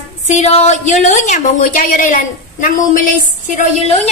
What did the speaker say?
Siro dưa lưới nha, mọi người cho vô đây là 50 ml siro dưa lưới nha.